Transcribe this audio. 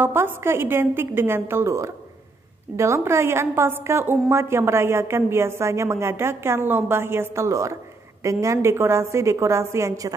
Paskah identik dengan telur. Dalam perayaan Paskah, umat yang merayakan biasanya mengadakan lomba hias telur dengan dekorasi-dekorasi yang cerah.